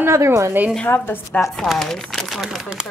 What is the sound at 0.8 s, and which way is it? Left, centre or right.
Speech, left.